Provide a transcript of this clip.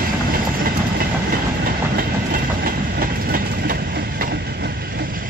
(no speech)